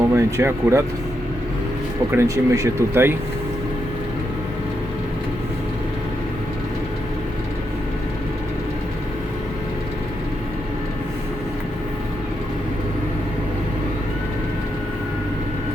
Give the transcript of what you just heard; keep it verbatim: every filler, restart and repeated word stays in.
Momencie akurat pokręcimy się tutaj.